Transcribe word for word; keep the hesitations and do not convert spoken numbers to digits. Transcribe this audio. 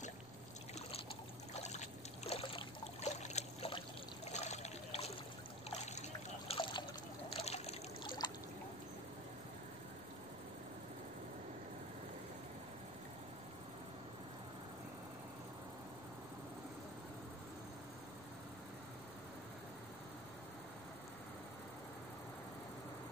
(no speech)